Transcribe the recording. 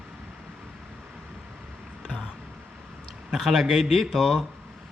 Ito. Nakalagay dito,